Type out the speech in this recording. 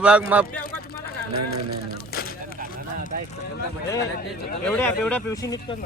बघ मग. नाही नाही नाही नाही. एवढ्या एवढ्या पिवशी नीट कर.